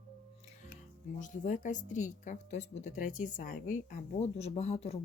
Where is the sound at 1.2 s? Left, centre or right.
Left.